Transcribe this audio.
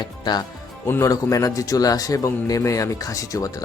একটা অন্যরকম এনার্জি চলে আসে এবং নেমে আমি খাসি চোবাতে।